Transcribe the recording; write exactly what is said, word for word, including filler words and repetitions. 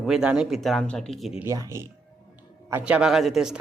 ऋग्वेदाने पितरांसाठी केलेली आहे. आजच्या भागात येथेच.